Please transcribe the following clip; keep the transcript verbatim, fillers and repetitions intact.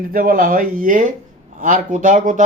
হিন্দিতে বলা হয় ইয়ে, আর কোথাও কোথাও।